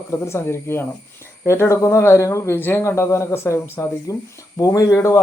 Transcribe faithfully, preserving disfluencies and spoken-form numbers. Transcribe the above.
വക്രത്തിൽ സഞ്ചരിക്കുകയാണ്. ഏറ്റെടുക്കുന്ന കാര്യങ്ങൾ വിജയം കണ്ടെത്താനൊക്കെ സാധിക്കും. ഭൂമി, വീട്.